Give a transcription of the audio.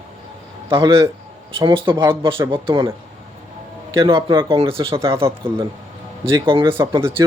তাহলে সমস্ত ভারতবর্ষে বর্তমানে কেন আপনারা কংগ্রেসের সাথে আতাত করলেন, যে কংগ্রেস আপনাদের চির